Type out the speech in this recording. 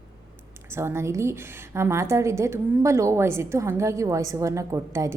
So ನಾನಿಲ್ಲಿ ಮಾತಾಡಿದ್ದೆ, ತುಂಬ low voice ಇತ್ತು, ಹಾಗಾಗಿ ವಾಯ್ಸ್ ಓವರ್ನ ಕೊಡ್ತಾ ಇದ್ದೀನಿ.